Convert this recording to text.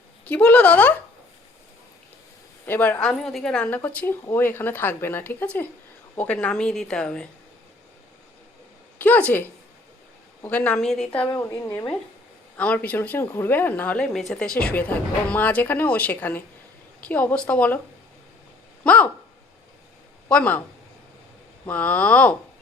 কি বললো দাদা? এবার আমি ওদিকে রান্না করছি, ও এখানে থাকবে না, ঠিক আছে? ওকে নামিয়ে দিতে হবে। কি আছে? ওকে নামিয়ে দিতে হবে, উনি নেমে আমার পিছন পিছন ঘুরবে, আর না হলে মেঝেতে এসে শুয়ে থাকবে। ও মা যেখানে ও সেখানে। কি অবস্থা বলো? মাও, ওই মাও, মাও।